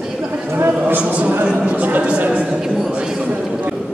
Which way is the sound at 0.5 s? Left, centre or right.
Right.